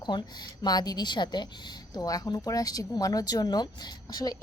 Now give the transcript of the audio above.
এখন মা দিদির সাথে। তো এখন উপরে আসছি ঘুমানোর জন্য। আসলে।